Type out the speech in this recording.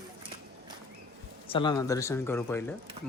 चला ना, दर्शन करू पहिलं.